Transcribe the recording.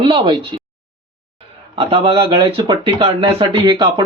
लावायची. आता बघा, गळ्याची पट्टी काढण्यासाठी हे कापड.